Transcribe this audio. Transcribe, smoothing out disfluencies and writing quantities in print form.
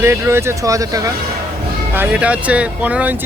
Rate রয়েছে 6000 টাকা। আর এটা হচ্ছে 15 ইঞ্চি।